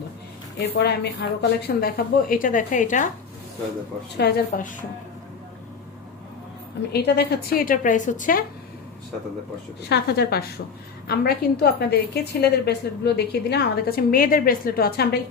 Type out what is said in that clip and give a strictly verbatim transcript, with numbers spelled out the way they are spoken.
এরপরে আমি আরো কালেকশন দেখাবো। এটা দেখা, এটা ছয় হাজার পাঁচশো। ছয় হাজার পাঁচশো। আমি এটা দেখাচ্ছি, এটার প্রাইস হচ্ছে সাত হাজার পাঁচশো। সাত হাজার পাঁচশো। আমরা কিন্তু আপনাদেরকে ছেলেদের ব্রেসলেটগুলো দেখিয়ে দিলাম, আমাদের কাছে মেয়েদের ব্রেসলেটও আছে। আমরা।